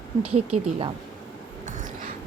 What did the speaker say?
ঢেকে দিলাম।